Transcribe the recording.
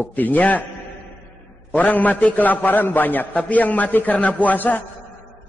Buktinya orang mati kelaparan banyak, tapi yang mati karena puasa.